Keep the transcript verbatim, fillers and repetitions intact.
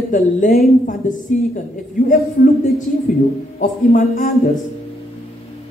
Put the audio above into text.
De lijn van de zegen. Efu yu e vloek de chief you of iemand anders.